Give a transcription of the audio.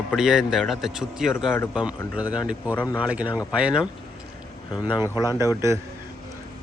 அப்படியே இந்த இடத்தை சுற்றி ஒருக்கா எடுப்போம்ன்றதுக்காண்டி போகிறோம். நாளைக்கு நாங்கள் பயணம். நாங்கள் ஹொலாண்டை விட்டு.